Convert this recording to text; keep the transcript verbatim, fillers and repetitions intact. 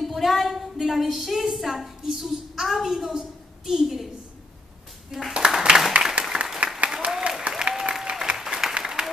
Temporal de la belleza y sus ávidos tigres. Gracias.